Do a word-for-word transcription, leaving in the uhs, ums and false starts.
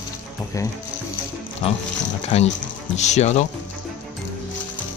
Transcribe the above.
OK，好，我们来看一下喽。